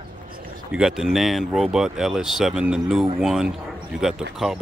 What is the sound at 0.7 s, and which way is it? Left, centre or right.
Speech, centre.